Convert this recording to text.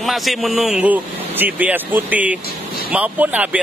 Masih menunggu GBS putih maupun ABS.